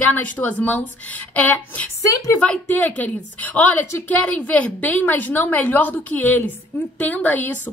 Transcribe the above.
Nas tuas mãos. É, sempre vai ter, queridos. Olha, te querem ver bem, mas não melhor do que eles. Entenda isso.